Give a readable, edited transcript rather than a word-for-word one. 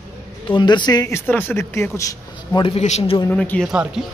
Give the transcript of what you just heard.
तो अंदर से इस तरह से दिखती है कुछ मॉडिफिकेशन जो इन्होंने की है थार की।